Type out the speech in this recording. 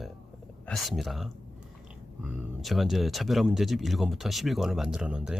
했습니다. 제가 이제 차별화 문제집 1권부터 11권을 만들었는데요.